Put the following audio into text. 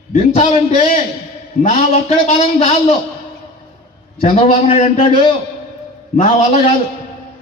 దించాలంటే నా ఒక్కడి బలం చాలు. చంద్రబాబు నాయుడు అంటాడు, నా వల్ల కాదు.